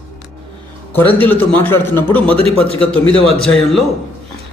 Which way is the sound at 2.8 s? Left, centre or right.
Centre.